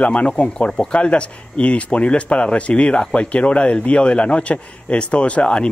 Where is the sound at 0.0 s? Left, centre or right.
Left.